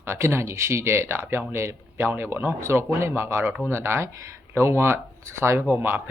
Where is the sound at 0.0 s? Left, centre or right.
Right.